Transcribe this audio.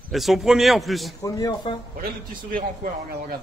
Et son premier en plus. Son premier enfin. Regarde le petit sourire en coin, regarde, regarde.